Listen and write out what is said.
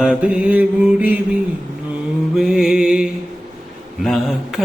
దేవుడివి నువ్వే, నా.